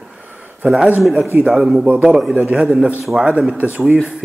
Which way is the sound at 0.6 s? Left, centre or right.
Right.